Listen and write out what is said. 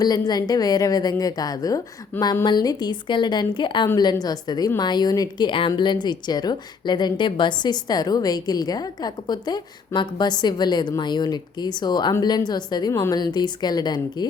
Ambulance అంటే వేరే విధంగా కాదు, మమ్మల్ని తీసుకెళ్ళడానికి అంబులెన్స్ వస్తుంది. మా యూనిట్కి అంబులెన్స్ ఇచ్చారు, లేదంటే బస్సు ఇస్తారు వెహికల్గా. కాకపోతే మాకు బస్సు ఇవ్వలేదు మా యూనిట్కి. సో అంబులెన్స్ వస్తుంది మమ్మల్ని తీసుకెళ్ళడానికి.